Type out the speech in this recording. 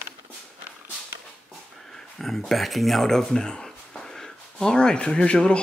I'm backing out of now. All right, so here's your little